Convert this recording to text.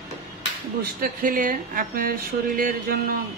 বুস্টটা খেলে আপনার শরীরের জন্য।